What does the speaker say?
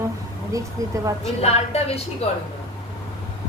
Risk নিতে পারছি না। লালটা বেশি করে না।